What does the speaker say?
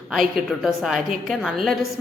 ആയി കിട്ടും കേട്ടോ. സാരിയൊക്കെ നല്ലൊരു.